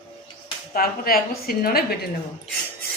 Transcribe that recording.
তারপরে একবার শিলনোড়ায় বেটে নেব।